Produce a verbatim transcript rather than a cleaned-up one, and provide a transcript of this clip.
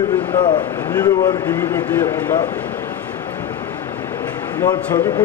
విధంగా బీదవారికి ఇల్లు కట్టియకుండా నా చదువు.